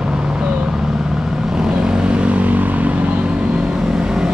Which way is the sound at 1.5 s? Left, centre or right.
Right.